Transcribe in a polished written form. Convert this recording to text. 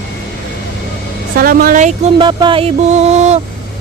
Assalamualaikum Bapak Ibu.